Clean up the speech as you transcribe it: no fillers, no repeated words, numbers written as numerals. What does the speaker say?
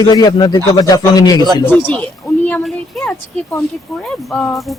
Delivery আপনাদেরকে আবার জাফলং এ নিয়ে গেছিল? জি, উনি আমাদেরকে আজকে কন্ট্যাক্ট করে।